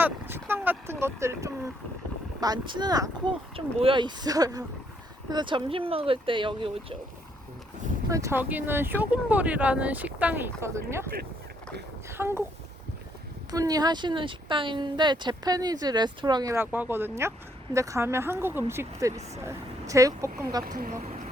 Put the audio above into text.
식당 같은 것들이 좀 많지는 않고 좀 모여 있어요. 그래서 점심 먹을 때 여기 오죠. 저기는 쇼군볼이라는 식당이 있거든요. 한국 분이 하시는 식당인데 Japanese restaurant이라고 하거든요. 근데 가면 한국 음식들 있어요. 제육볶음 같은 거.